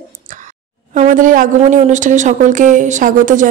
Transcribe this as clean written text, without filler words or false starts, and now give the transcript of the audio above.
আমাদের এই আগমনী অনুষ্ঠানে সকলকে স্বাগত।